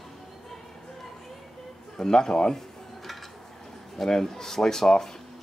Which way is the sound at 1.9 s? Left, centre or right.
Left.